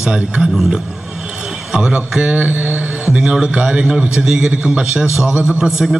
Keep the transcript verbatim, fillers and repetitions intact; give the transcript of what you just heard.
സംസാരിക്കാനുണ്ട്. അവരൊക്കെ നിങ്ങളോട് കാര്യങ്ങൾ വിശദീകരിക്കും. പക്ഷേ സ്വാഗത പ്രസംഗ.